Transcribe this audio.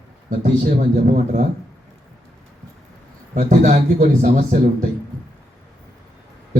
మరి తీసేయమని చెప్పమంటారా? ప్రతి దానికి కొన్ని సమస్యలు ఉంటాయి.